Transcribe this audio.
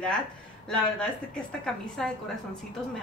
La verdad es que esta camisa de corazoncitos me